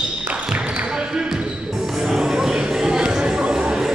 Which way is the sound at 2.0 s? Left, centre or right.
Centre.